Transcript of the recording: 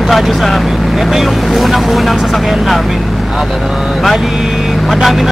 Value sa amin. Ito yung unang-unang sasakyan namin. Ah, ganun. Bali, madami na.